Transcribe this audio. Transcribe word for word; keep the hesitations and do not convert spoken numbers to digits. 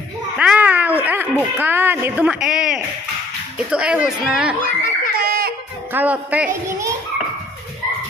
Tahu, ah bukan, itu mah E. Itu E Husna. Kalau T. Kayak gini.